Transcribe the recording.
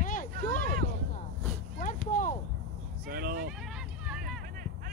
Shoot! Cuerpo! Settle.